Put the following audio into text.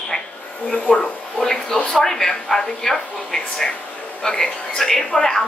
হ্যাঁ, ওগুলো করলো। ও লিখলো, "Sorry ma'am, I'll be careful next time." Okay, so এরপরে।